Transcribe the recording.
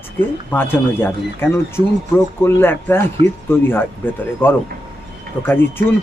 গাছকে বাঁচানো যাবে না। কেন? চুন প্রয়োগ করলে একটা হিট তৈরি হয় ভেতরে, গরম। তো কাজে চুন।